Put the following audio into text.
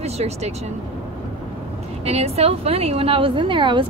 Jurisdiction. And it's so funny, when I was in there, I was